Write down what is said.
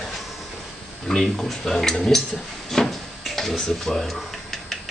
Лійку ставимо на місце, засипаємо.